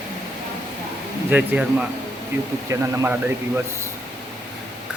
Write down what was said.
જય ચેહરમાં યુટ્યુબ ચેનલના મારા દરેક દિવસ.